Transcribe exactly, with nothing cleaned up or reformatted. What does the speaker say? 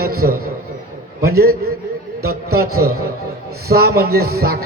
म्हणजे दत्ताचं, सा म्हणजे साखर.